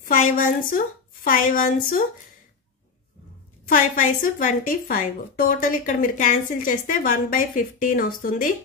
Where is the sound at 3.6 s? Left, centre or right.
Left.